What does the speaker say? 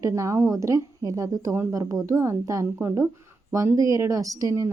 ನಾವು ಹೋದರೆ ಎಲ್ಲದು ತೊಗೊಂಡು ಬರ್ಬೋದು ಅಂತ ಅಂದ್ಕೊಂಡು ಒಂದು ಎರಡು ಅಷ್ಟೇ.